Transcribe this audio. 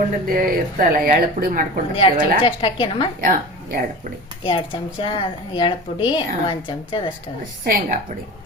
ಇರ್ತಲ್ಲ, ಎಳ್ಳು ಪುಡಿ ಮಾಡ್ಕೊಂಡಿರ್ತೀವಲ್ಲ. 2 ಚಮಚ ಅಷ್ಟು ಹಾಕೇನಮ್ಮ? ಹಾಂ, ಎರಡು ಪುಡಿ. 2 ಚಮಚ ಎಳ್ಳು ಪುಡಿ, 1 ಚಮಚ ಅದಷ್ಟು ಶೇಂಗಾ ಪುಡಿ.